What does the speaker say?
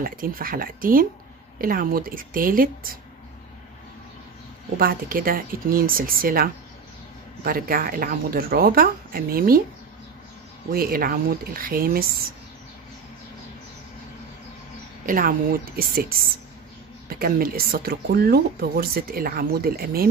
حلقتين في حلقتين، العمود الثالث، وبعد كده 2 سلسلة، برجع العمود الرابع أمامي والعمود الخامس، العمود السادس. بكمل السطر كله بغرزة العمود الأمامي.